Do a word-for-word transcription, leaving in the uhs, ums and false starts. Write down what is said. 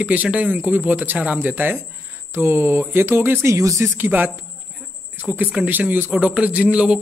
Patient है उनको भी बहुत अच्छा आराम देता है। तो ये तो हो गई इसकी यूजेस की बात, इसको किस कंडीशन में यूज, और डॉक्टर जिन लोगों।